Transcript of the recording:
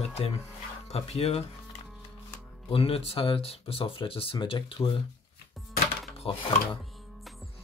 Mit dem Papier unnütz halt, bis auf vielleicht das SIM Eject Tool. Braucht keiner.